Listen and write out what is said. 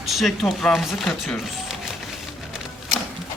Çiçek toprağımızı katıyoruz.